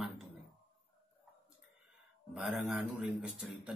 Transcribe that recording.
Mantune. Barang anu ringkes cerita.